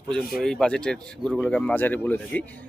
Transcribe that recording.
পর্যন্ত এই বাজেটের গরুগুলোকে আমি মাঝারি বলে থাকি।